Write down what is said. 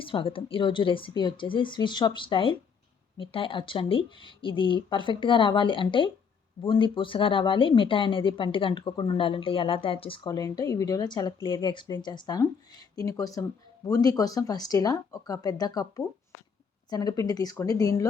స్వాగతం. ఈరోజు రెసిపీ వచ్చేసి sweet shop style మిఠాయి అచ్చండి. ఇది పర్ఫెక్ట్గా రావాలి అంటే బూందీ పూసగా రావాలి, మిఠాయి అనేది పంటికి అంటుకోకుండా ఉండాలంటే ఎలా తయారు చేసుకోవాలి ఏంటో ఈ వీడియోలో చాలా క్లియర్గా ఎక్స్ప్లెయిన్ చేస్తాను. దీనికోసం బూందీ కోసం ఫస్ట్ ఇలా ఒక పెద్ద కప్పు శనగపిండి తీసుకోండి. దీనిలో